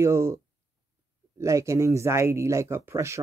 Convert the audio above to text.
Feel like an anxiety, like a pressure.